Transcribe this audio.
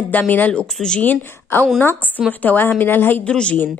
من الأكسجين أو نقص محتواها من الهيدروجين.